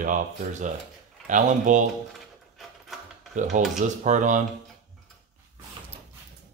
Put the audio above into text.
Off. There's a Allen bolt that holds this part on.